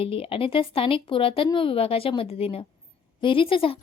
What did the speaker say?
आणि त्या स्थानिक पुरातत्व विभागाच्या मदतीनं विहिरीचं झाकण.